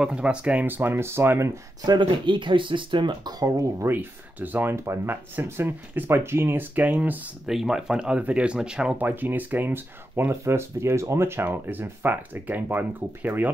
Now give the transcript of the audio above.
Welcome to Mass Games, my name is Simon. Today we're looking at Ecosystem Coral Reef, designed by Matt Simpson. This is by Genius Games. There you might find other videos on the channel by Genius Games. One of the first videos on the channel is in fact a game by them called Periodic.